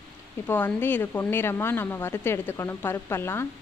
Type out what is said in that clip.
இப்போ வந்து இது பொன்னிறமாக நம்ம வறுத்து எடுத்துக்கணும் பருப்பெல்லாம்.